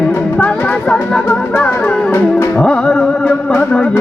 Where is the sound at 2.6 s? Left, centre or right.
Centre.